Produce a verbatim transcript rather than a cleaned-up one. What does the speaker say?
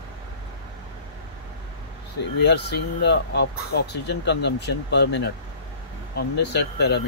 See, we are seeing the oxygen consumption per minute on the set parameter.